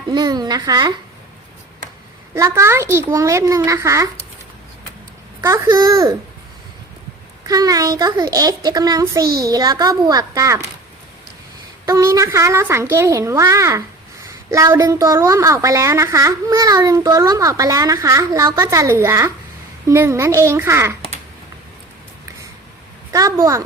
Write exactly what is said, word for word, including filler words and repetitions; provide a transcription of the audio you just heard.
หนึ่งนะคะ แล้วก็อีกวงเล็บหนึ่งนะคะ ก็คือ ข้างในก็คือ x ยกกำลังสี่แล้วก็บวกกับ ตรงนี้นะคะเราสังเกตเห็นว่า เราดึงตัวร่วมออกไปแล้วนะคะ เมื่อเราดึงตัวร่วมออกไปแล้วนะคะ เราก็จะเหลือ หนึ่ง นั่นเองค่ะ ก็บวก